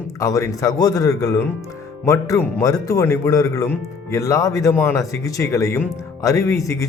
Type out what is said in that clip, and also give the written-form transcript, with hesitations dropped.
அவரின் சகோதரர்களும் மற்றும் மருத்துவ நிபுணர்களும் எல்லா விதமான சிகிச்சைகளையும் அறுவை சிகிச்சை.